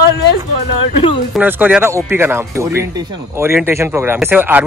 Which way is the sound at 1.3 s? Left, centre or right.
Centre.